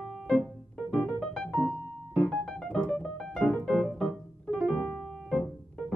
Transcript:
(no speech)